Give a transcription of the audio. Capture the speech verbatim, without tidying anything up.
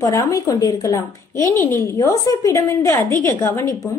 பொறாமை கொண்டிருக்கலாம். ஏனெனில் யோசேப்பிடமிருந்து அதிக கவனிப்பும்